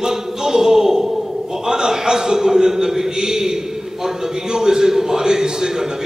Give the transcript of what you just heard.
तुम हो, व अना हज़्ज़ुकुम मिनन नबिय्यीन, और नबियों में से तुम्हारे हिस्से का नबी।